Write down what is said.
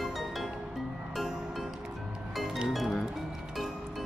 Угу.